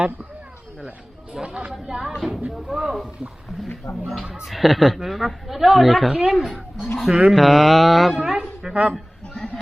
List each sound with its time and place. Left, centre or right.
0.9 s speech: right
1.7 s a woman's voice: centre
4.1 s a woman's voice: centre
7.0 s a woman's voice: centre
8.7 s speech: right